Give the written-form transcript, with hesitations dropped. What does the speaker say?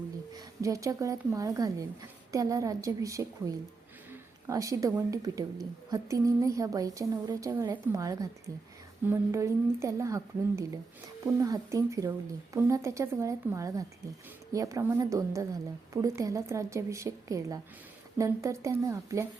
ज्याच्या गळ्यात माळ घालेल त्याला राज्याभिषेक होईल अशी दवंडी पिटवली. हत्तीणीनं ह्या बाईच्या नवऱ्याच्या गळ्यात माळ घातली. मंडळींनी त्याला हाकलून दिलं. पुन्हा हत्तीण फिरवली. पुन्हा त्याच्याच गळ्यात माळ घातली. याप्रमाणे दोनदा झालं. पुढं त्यालाच राज्याभिषेक केला. नंतर त्यानं आपल्या.